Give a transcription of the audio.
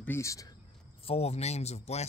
Beast, full of names of blast.